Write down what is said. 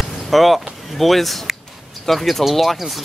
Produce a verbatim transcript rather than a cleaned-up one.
Alright, boys, don't forget to like and subscribe.